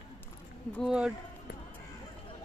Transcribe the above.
Good.